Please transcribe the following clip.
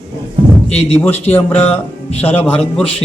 এই দিবসটি আমরা সারা ভারতবর্ষে।